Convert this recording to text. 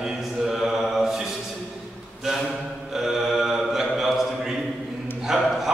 He's 50 dan black belt degree in.